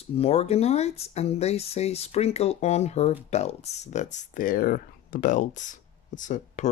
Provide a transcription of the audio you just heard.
Morganites, and they say sprinkle on her belts. That's there, the belts. It's a